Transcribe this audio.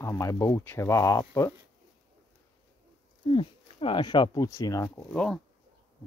Am mai băut ceva apă. Așa puțin acolo.